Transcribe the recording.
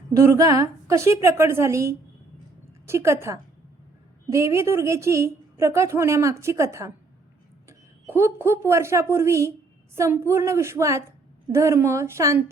दुर्गा कशी प्रकट झाली ची कथा. देवी दुर्गेची प्रकट होण्यामागची कथा. खूप खूप वर्षापूर्वी संपूर्ण विश्वात धर्म, शांती.